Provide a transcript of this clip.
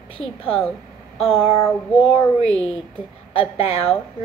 People are worried about.